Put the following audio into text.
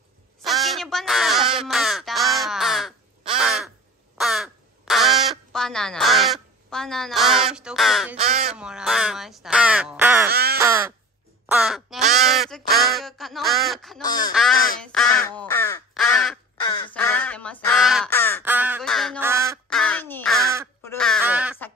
先にバナナ食べました。バナナね。バナナを一口ずつもらいましたよ。ね、フルーツ研究家の中野美智子先生もおすすめしてますが、食事の前にフルーツ先。